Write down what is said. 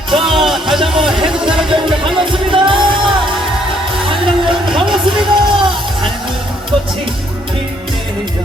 자, 다시 한번 해동사랑 여러분들 반갑습니다. 아리랑 여러분들 반갑습니다. 밝은 꽃이 필 때면.